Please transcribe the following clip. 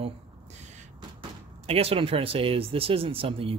I guess what I'm trying to say is this isn't something you